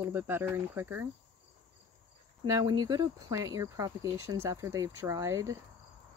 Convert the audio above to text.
Little bit better and quicker. Now, when you go to plant your propagations after they've dried,